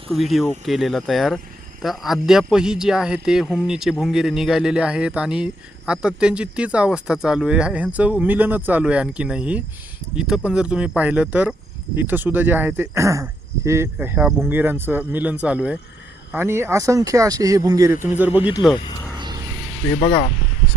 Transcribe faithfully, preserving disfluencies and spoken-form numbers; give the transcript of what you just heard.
Video केलेला तयार. तर अद्यापही जे आहे ते हुमणीचे भुंगेरे निघालेले आहेत आणि आता त्यांची तीच अवस्था चालू आहे, ह्यांचं मिलनच चालू आहे आणखीनही. इथं पण जर तुम्ही पाहिलं तर इथंसुद्धा जे आहे ते हे ह्या भुंगेरांचं मिलन चालू आहे आणि असंख्य असे हे भुंगेरे तुम्ही जर बघितलं तर हे बघा.